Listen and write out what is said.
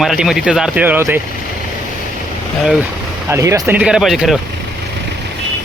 मराठीमध्ये त्याचा अर्थ वेगळा होतोय. आणि ही रस्ता नीट करायला पाहिजे खरं.